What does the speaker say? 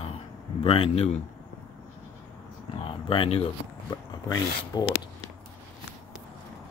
Brand new Brain Sport.